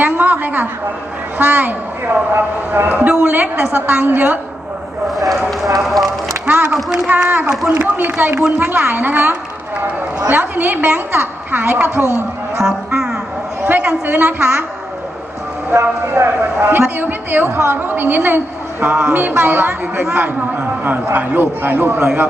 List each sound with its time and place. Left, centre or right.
0.0 s speech: right
5.1 s speech: centre
7.3 s speech: right
7.7 s a man's voice: right
8.2 s speech: right
8.5 s a woman's voice: right
12.6 s speech: centre
14.1 s speech: right
14.3 s speech: right
15.7 s speech: right